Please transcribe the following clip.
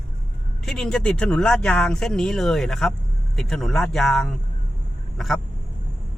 ที่ดินจะติดถนนลาดยางเส้นนี้เลยนะครับ ติดถนนลาดยาง นะครับ